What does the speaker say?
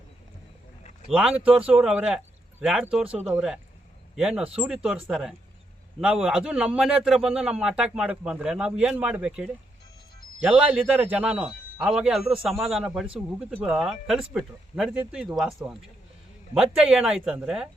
Long ತೋರಿಸೋರು ಅವರೇ, rad ತೋರಿಸೋದು ಅವರೇ, ಏನು ಸೂರಿ ತೋರಿಸ್ತಾರೆ. ನಾವು ಅದು ನಮ್ಮ ಮನೆ ಹತ್ರ ಬಂದು ನಮ್ಮ ಅಟ್ಯಾಕ್ ಮಾಡೋಕ್ಕೆ ಬಂದರೆ ನಾವು ಏನು ಮಾಡ್ಬೇಕು ಹೇಳಿ? ಎಲ್ಲ ಅಲ್ಲಿದ್ದಾರೆ ಜನನೂ. ಆವಾಗ ಎಲ್ಲರೂ ಸಮಾಧಾನ ಪಡಿಸಿ ಉಗಿದು ಕಳಿಸ್ಬಿಟ್ರು. ನಡೆದಿತ್ತು ಇದು ವಾಸ್ತವಾಂಶ. ಮತ್ತೆ ಏನಾಯ್ತಂದರೆ.